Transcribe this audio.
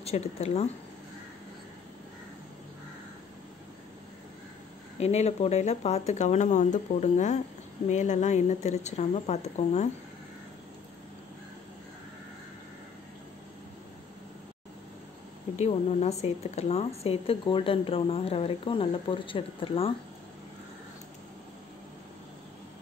எடுத்துடலாம். எண்ணெயில் போடையில் பார்த்து கவனமாக வந்து போடுங்க, மேலெல்லாம் எண்ணெய் தெரிச்சிடாமல் பார்த்துக்கோங்க. இப்படி ஒன்று ஒன்றா சேர்த்துக்கலாம். சேர்த்து கோல்டன் ப்ரௌன் ஆகிற வரைக்கும் நல்லா பொரிச்சு எடுத்துடலாம்.